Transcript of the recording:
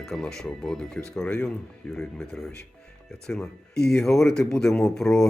Нашого Богодухівського району Юрій Дмитрович Яцина. І говорити будемо про